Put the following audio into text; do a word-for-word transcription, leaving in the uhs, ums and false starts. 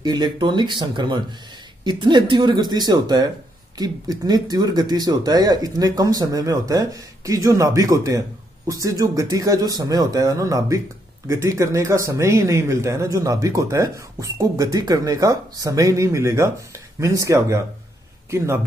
Electronic संक्रमण इतने तीव्र गति से होता है कि इतनी तीव्र गति से होता है या इतने कम समय में होता है कि जो नाभिक होते हैं उससे जो गति का जो समय होता है ना, नाभिक गति करने का समय ही नहीं मिलता है ना, जो नाभिक होता है उसको गति करने का समय ही नहीं मिलेगा। मीन्स क्या हो गया कि नाभिक।